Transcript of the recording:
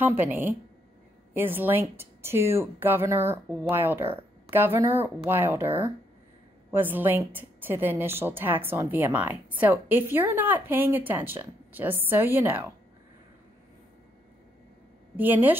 Company is linked to Governor Wilder. Governor Wilder was linked to the initial tax on VMI. So if you're not paying attention, just so you know, the initial